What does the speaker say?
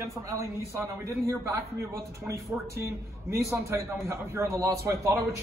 From Alley Nissan. Now, we didn't hear back from you about the 2014 Nissan Titan that we have here on the lot, so I thought I would